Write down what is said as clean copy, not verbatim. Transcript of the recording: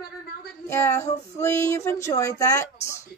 Yeah, hopefully you've enjoyed that.